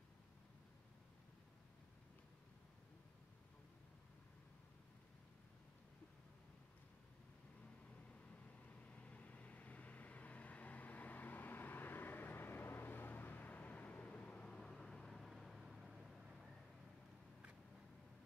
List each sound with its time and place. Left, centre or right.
8.7 s vehicle: left; by 16.4 s centre